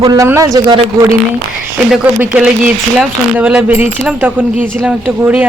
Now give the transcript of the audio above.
বললাম না যে ঘরে ঘড়ি নেই, এই দেখো বিকেলে গিয়েছিলাম, সন্ধ্যাবেলা বেরিয়েছিলাম, তখন গিয়েছিলাম একটা ঘড়ি।